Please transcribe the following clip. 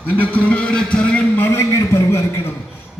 നിന്റെ കൃപയുടെ ചിറകിൻ മഴയെങ്കിൽ പരിപാലിക്കണം.